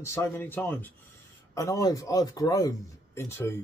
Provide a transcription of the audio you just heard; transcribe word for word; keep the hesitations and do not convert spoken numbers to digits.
So many times, and I've I've grown into.